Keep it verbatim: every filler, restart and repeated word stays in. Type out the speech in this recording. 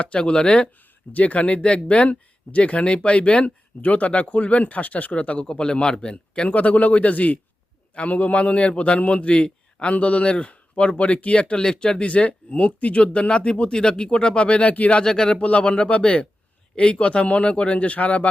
বাচ্চাগুলারে যেখানেই দেখবেন, যেখানেই পাইবেন, জোতাটা খুলবেন, ঠাস ঠাস করে তাকে কপালে মারবেন। কেন কথাগুলো কইতাছি? আমাকে মাননীয় প্রধানমন্ত্রী আন্দোলনের পরপরে কি একটা লেকচার দিছে, মুক্তিযোদ্ধার নাতিপুতিরা কি কোটা পাবে নাকি রাজাকারের পোলাপানরা পাবে? এই কথা মনে করেন যে সারা।